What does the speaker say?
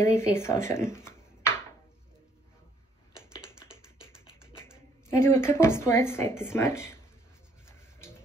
Face lotion. I do a couple squirts, like this much.